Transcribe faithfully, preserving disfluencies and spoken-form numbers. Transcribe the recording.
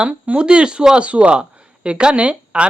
মুদির সুয়া সুয়া। এখানে।